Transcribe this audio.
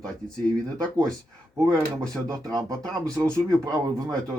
Цієї війни. Так ось, повернемося до Трампа. Трамп зрозумів, право, ви знаєте,